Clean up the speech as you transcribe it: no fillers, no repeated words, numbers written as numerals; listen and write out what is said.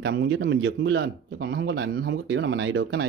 Cầm con vít nó mình giật mới lên, chứ còn nó không có lạnh, không có kiểu nào mà này được. Cái này.